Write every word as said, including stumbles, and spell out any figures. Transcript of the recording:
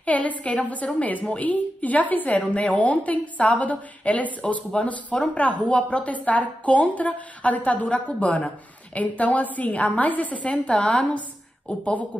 Eles queiram fazer o mesmo. E já fizeram, né? Ontem, sábado, eles, os cubanos foram para a rua protestar contra a ditadura cubana. Então, assim, há mais de sessenta anos, o povo cubano